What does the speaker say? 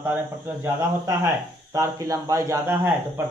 तार में प्रतिरोध ज़्यादा होता है, तार की लंबाई ज़्यादा है तो।